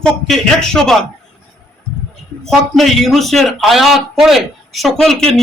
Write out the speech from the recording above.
পক্ষে 100 বার খতমে ইউনূসের আয়াত পড়ে সকলকে।